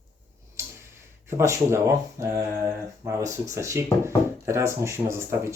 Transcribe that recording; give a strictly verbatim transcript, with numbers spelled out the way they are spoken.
Chyba się udało. Eee, mały sukcesik. Teraz musimy zostawić.